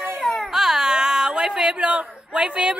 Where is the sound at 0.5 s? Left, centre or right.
Centre.